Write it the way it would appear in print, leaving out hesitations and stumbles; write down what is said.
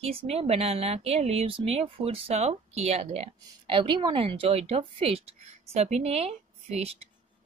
किसमें? बनाना के लीव्स में फूड सर्व किया गया। Everyone enjoyed the feast. सभी ने फीस्ट।